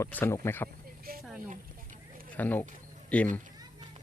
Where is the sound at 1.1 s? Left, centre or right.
Right.